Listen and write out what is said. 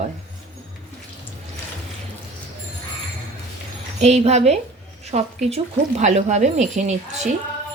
এইভাবে সব কিছু খুব ভালোভাবে মেখে নিচ্ছি।